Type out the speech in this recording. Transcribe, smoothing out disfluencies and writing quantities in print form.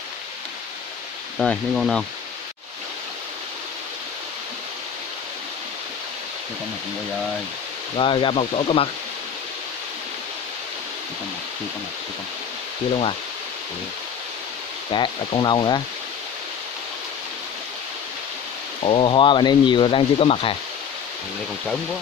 Rồi, mấy con nào? Chưa có mặt bây giờ. Rồi gặp một tổ có mặt. Chưa có mặt, chưa có mặt, chưa có mặt. Chưa luôn à? Ừ. Kệ, là con nâu nữa. Ồ, hoa mà nên nhiều rồi đang chưa có mặt hả? Đây còn sớm quá.